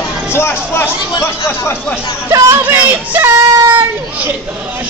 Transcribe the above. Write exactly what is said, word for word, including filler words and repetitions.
Flash, flash, flash, flash, flash, flash. Toby's turn! Shit, the flash.